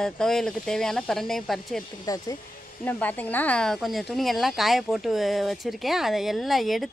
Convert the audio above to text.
துவையலுக்கு தேவையான பிரண்டையும் பறித்து எடுத்துக்கிட்டாச்சு. இன்னும் பார்த்தீங்கன்னா கொஞ்சம் துணியெல்லாம் காய போட்டு வச்சுருக்கேன். அதை எல்லாம் எடுத்து.